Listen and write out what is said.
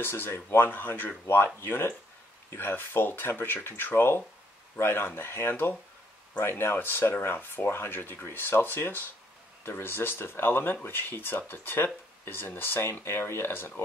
This is a 100 watt unit. You have full temperature control right on the handle. Right now it's set around 400 degrees Celsius. The resistive element, which heats up the tip, is in the same area as an